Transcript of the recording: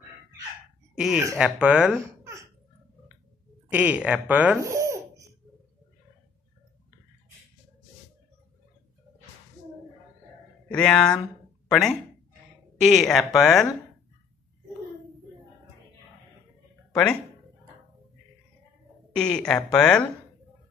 A apple, A apple. Riyan पढ़ें। A apple पढ़ें। A apple.